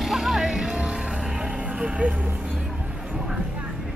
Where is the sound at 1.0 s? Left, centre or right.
Centre.